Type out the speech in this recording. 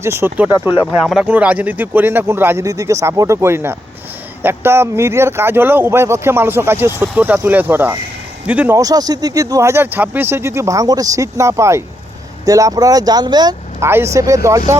যে সত্যটা তুলে, ভাই আমরা কোনো রাজনীতি করি না, কোনো রাজনীতিকে সাপোর্টও করি না। একটা মিডিয়ার কাজ হলো উভয় পক্ষে মানুষের কাছে সত্যটা তুলে ধরা। যদি নওশাদ সিদ্দিকী 2026-এ যদি ভাঙড়ে সিট না পায়, তাহলে আপনারা জানবেন আইএসএফের দলটা।